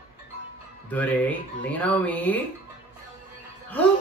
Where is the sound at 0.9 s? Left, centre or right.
Centre.